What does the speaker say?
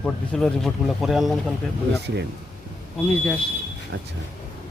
Report দিছিল, রিপোর্টগুলো করে আনলাম কালকে। এসেছিলেন? অমিত দাস। আচ্ছা।